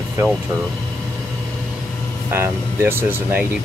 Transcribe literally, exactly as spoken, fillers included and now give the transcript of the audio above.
Filter. Um, this is an eighty.